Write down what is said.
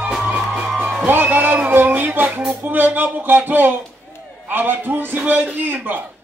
Twagala luno oluyimba tulukubengamu kato abatunzi b'ennyimba.